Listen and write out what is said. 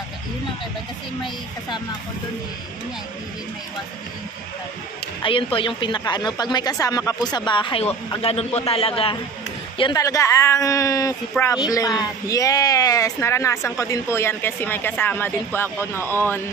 Yun ang kaiba kasi may kasama ko doon eh. Yun nga, hindi rin maiwasan yung inggitan. Ayun po yung pinaka ano, pag may kasama ka po sa bahay, ganun po talaga. Yun talaga ang problem. Yes, naranasan ko din po yan kasi may kasama din po ako noon.